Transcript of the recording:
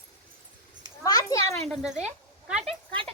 Watch யார் வாங்கிட்டு வந்தது? காட்டு காட்டு.